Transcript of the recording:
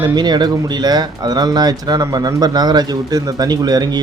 அந்த மீனை எடுக்க முடியல. அதனால என்ன ஆயிடுச்சுன்னா நம்ம நண்பர் நாகராஜை விட்டு இந்த தண்ணிக்குள்ளே இறங்கி.